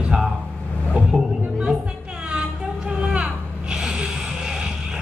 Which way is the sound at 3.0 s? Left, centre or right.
Centre.